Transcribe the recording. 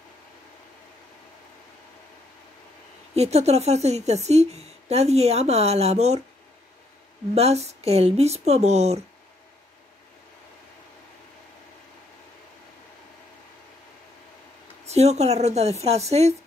Y esta otra frase dice así: nadie ama al amor más que el mismo amor. Sigo con la ronda de frases.